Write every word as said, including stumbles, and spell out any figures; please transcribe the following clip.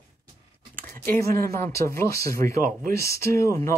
Even the amount of losses we got, we're still not.